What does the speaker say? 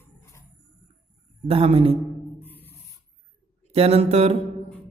10 महिने. त्यानंतर.